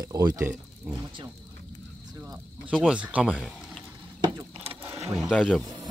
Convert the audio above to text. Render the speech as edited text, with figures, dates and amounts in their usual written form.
置いて。うん、もちろん。それはそこはかまへん。大丈夫。うん、大丈夫。